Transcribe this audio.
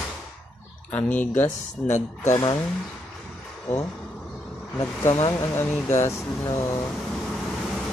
Amigas nagkamang. Oh, nagkamang ang amigas, no.